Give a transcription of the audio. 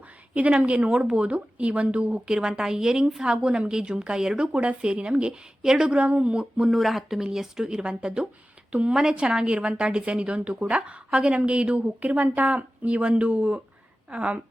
ಇದು ನಮಗೆ ನೋಡ್ಬೋದು, ಈ ಒಂದು ಹುಕ್ಕಿರುವಂತಹ ಇಯರಿಂಗ್ಸ್ ಹಾಗೂ ನಮಗೆ ಜುಮ್ಕಾ ಎರಡೂ ಕೂಡ ಸೇರಿ ನಮಗೆ 2 ಗ್ರಾಮು 310 ಮಿಲಿಯಷ್ಟು ಇರುವಂಥದ್ದು. ತುಂಬಾ ಚೆನ್ನಾಗಿರುವಂಥ ಡಿಸೈನ್ ಇದಂತೂ ಕೂಡ. ಹಾಗೆ ನಮಗೆ ಇದು ಹುಕ್ಕಿರುವಂಥ ಈ ಒಂದು.